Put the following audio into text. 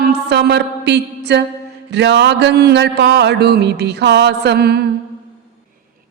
സമർപ്പിച്ച രാഗങ്ങൾ പാടുമിതിഹാസം.